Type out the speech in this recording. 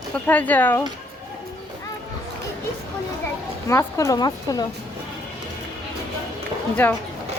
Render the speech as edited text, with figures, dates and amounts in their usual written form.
কোথায় যাও? মাস্ক খোলো, মাস্ক খোলো, যাও।